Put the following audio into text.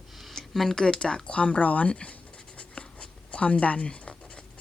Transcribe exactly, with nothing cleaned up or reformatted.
มันเกิดจากความร้อน ความดัน